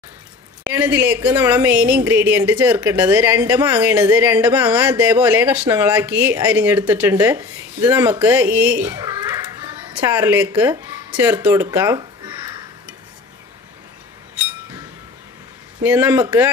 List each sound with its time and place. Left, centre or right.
0.7 s speech: centre
15.8 s speech: centre